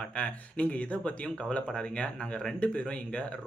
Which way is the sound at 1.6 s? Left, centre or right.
Left.